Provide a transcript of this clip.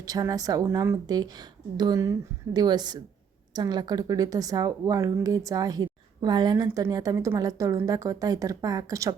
छान असा उन्हामध्ये 2 दिवस चांगला कडकडीत असा वाळून घ्यायचा आहे. वाळल्यानंतर आता मी तुम्हाला तळून दाखवत आहे. तर पहा कशा.